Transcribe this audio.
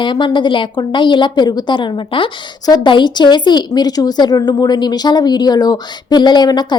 ప్రేమ అన్నది లేకుండా ఇలా పెరుగుతారనమాట. సో దయచేసి మీరు చూసే 2-3 నిమిషాల వీడియోలో పిల్లలు ఏమైనా